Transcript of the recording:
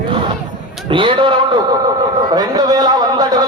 ఏడో రౌండ్ 2100 అడుగులు.